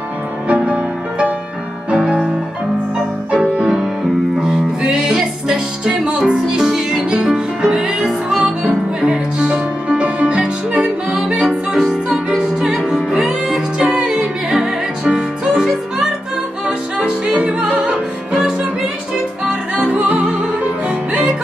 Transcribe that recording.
Wy jesteście mocni, silni, my słaba płeć, lecz my mamy coś, co byście wy chcieli mieć. Cóż jest warta wasza siła, wasza pięść i twarda dłoń? My